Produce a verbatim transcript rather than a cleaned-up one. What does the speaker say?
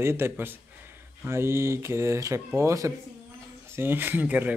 Y pues ahí que repose, sí, que repose.